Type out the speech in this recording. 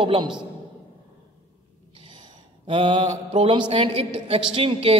problems and it extreme case.